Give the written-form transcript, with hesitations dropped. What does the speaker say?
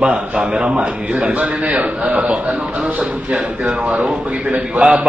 Cameraman. Yung iba. Di ba na yun? Opo. Anong sagot niya nung tinanong araw mo pag ipinag-iwan?